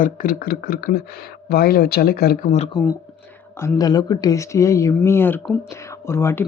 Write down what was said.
கிறுக்கு கிறுக்கு கிறுக்குன்னு வாயில் வச்சாலே கருக்கு முறுக்கும். அந்த அளவுக்கு டேஸ்டியாக எம்மியாக இருக்கும். ஒரு வாட்டி.